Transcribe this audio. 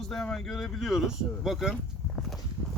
Hemen görebiliyoruz. Evet. Bakın.